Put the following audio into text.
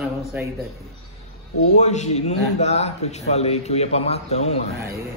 Nós vamos sair daqui. Hoje não dá, que eu te falei que eu ia pra Matão lá. Ah, é?